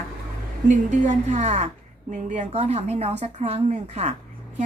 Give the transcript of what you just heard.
1 เดือนค่ะ1 เดือนก็ทำให้น้องสักครั้งหนึ่งค่ะ